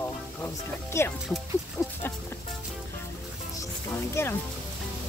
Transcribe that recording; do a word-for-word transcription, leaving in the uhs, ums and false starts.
Oh, Grove's gonna get him. She's gonna get him.